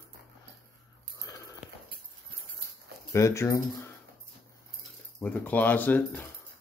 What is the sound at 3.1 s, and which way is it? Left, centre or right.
Speech, centre.